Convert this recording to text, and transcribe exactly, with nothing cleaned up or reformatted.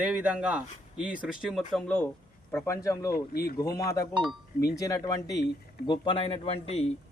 అదేవిధంగా ఈ సృష్టి మొత్తంలో, ప్రపంచంలో ఈ గోమాతకు మించినటువంటి గొప్పనైనటువంటి.